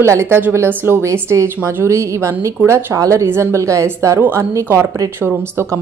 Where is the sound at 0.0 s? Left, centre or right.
Right.